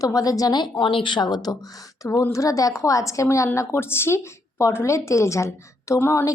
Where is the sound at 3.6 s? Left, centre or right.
Left.